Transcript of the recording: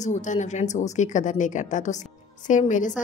होता है ना फ्रेंड्स, वो उसकी कदर नहीं करता। तो सेम मेरे साथ।